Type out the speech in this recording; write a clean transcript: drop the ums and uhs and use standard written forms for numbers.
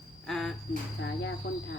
อ่า ฉายาคนไท